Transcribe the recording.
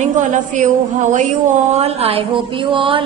All of you. How are you all? I hope you all